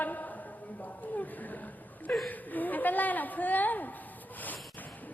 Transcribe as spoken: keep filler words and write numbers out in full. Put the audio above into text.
ไม่เป็นไรหรอกเพื่อน